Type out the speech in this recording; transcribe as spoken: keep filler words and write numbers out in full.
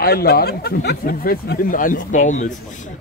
Einladen zum, zum Festbinden eines Baumes.